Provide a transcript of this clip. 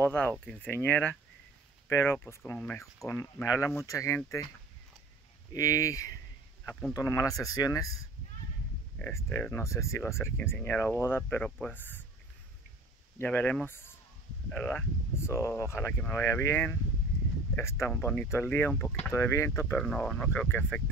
Boda o quinceañera, pero pues como me habla mucha gente y apunto nomás las sesiones, no sé si va a ser quinceañera o boda, pero pues ya veremos, ¿verdad? So, ojalá que me vaya bien. Está un bonito el día, un poquito de viento, pero no creo que afecte.